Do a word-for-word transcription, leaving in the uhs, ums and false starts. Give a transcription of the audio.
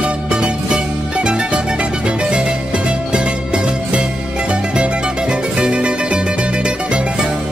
(no speech)